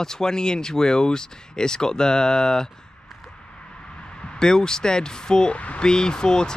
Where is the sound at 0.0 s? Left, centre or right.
Left.